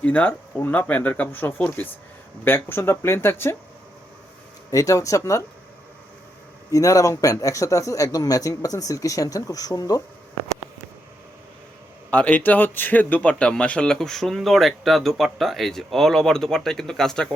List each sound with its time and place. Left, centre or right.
0.0 s speech: centre
4.7 s speech: left
6.7 s speech: left
12.1 s speech: centre